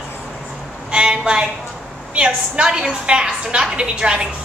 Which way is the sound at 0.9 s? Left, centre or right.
Right.